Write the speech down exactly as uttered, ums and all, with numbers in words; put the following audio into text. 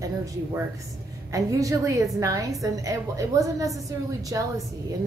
Energy works. And usually it's nice, and it, it wasn't necessarily jealousy. And